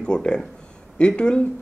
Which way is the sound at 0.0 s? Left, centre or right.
Centre.